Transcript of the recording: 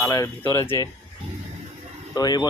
খালের ভিতরে যে তো।